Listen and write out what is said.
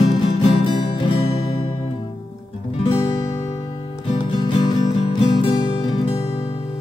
(no speech)